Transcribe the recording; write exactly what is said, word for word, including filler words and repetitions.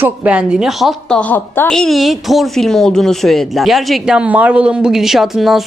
Çok beğendiğini, hatta hatta en iyi Thor filmi olduğunu söylediler. Gerçekten Marvel'ın bu gidişatından.